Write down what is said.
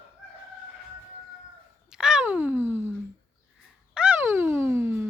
อ้ำ อ้ำ